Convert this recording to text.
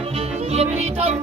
Nie byli to.